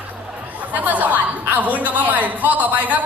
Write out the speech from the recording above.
นครสวรรค์ อ้าววนกลับมาใหม่ ข้อต่อไปครับ